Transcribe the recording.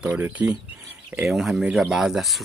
Aqui é um remédio à base da